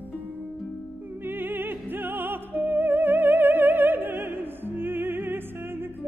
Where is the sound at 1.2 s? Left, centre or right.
Right.